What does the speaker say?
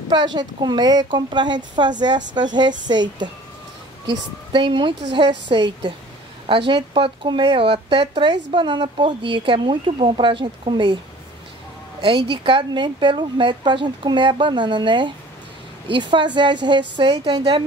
Pra gente comer, como pra gente fazer as receitas, que tem muitas receitas. A gente pode comer, ó, até 3 bananas por dia, que é muito bom pra gente comer. É indicado mesmo pelos médicos pra gente comer a banana, né? E fazer as receitas ainda é